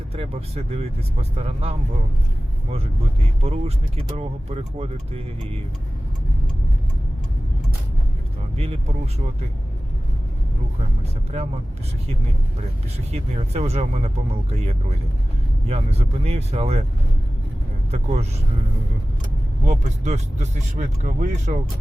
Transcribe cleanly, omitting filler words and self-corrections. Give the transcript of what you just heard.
Треба все дивитись по сторонам, бо можуть бути і порушники дорогу переходити, і автомобілі порушувати. Рухаємося прямо, пішохідний, блін, пішохідний. Оце вже у мене помилка є, друзі. Я не зупинився, але також хлопець досить швидко вийшов.